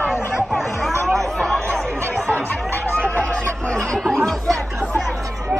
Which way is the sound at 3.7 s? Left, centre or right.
Centre.